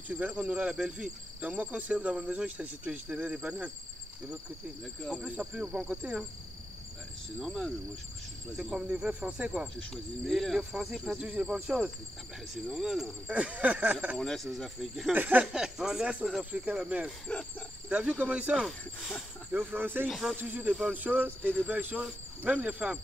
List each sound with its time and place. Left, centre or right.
0.1 s speech: centre
5.0 s speech: centre
7.3 s speech: centre